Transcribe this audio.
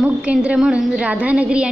प्रमुख केंद्र म्हणून राधानगरी.